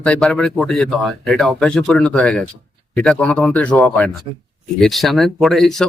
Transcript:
তাই বারে বারে কোর্টে যেতে হয়, এটা অভ্যাসে পরিণত হয়ে গেছে। এটা গণতন্ত্রের শোভা পায় না। ইলেকশনের পরে এইসব।